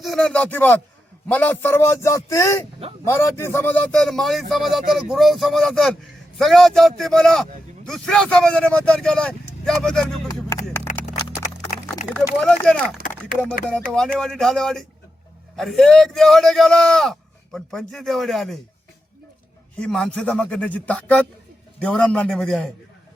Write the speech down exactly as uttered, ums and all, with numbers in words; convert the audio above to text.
जातीवाद. मला सर्वात जास्ती मराठी समाजातील, माळी समाजातील, गुरव समाजातील सगळ्यात जास्ती मला दुसऱ्या समाजाने मतदान केलंय, त्याबद्दल मी खुशी खुशी आहे. इथे बोलायचे ना इकडे मतदान, आता वाणेवाडी, ढालेवाडी, अरे एक देवाडे गेला पण पंचवीस देवाडे आले. ही माणसं जमा करण्याची ताकद देवराम लांडेमध्ये आहे.